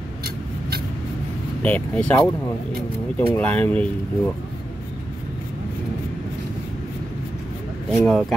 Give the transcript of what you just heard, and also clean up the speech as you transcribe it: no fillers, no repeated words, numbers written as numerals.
Đẹp hay xấu thôi, nói chung làm thì được. Để ngờ.